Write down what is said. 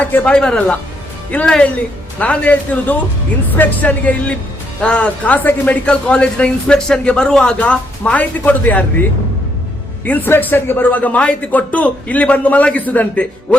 ಯಾಕೆ ಬಾಯಿ ಬರಲ್ಲ? ಇಲ್ಲ ಹೇಳಿ. ನಾನು ಹೇಳ್ತಿರುದು, ಇನ್ಸ್ಪೆಕ್ಷನ್ಗೆ ಇಲ್ಲಿ ಖಾಸಗಿ ಮೆಡಿಕಲ್ ಕಾಲೇಜಿನ ಇನ್ಸ್ಪೆಕ್ಷನ್ಗೆ ಬರುವಾಗ ಮಾಹಿತಿ ಕೊಡುದು ಯಾರ್ರಿ? ಇನ್ಸ್ಪೆಕ್ಷನ್ಗೆ ಬರುವಾಗ ಮಾಹಿತಿ ಕೊಟ್ಟು ಇಲ್ಲಿ ಬಂದು ಮಲಗಿಸುದಂತೆ.